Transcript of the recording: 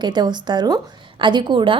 అయితే వస్తారు. అది కూడా.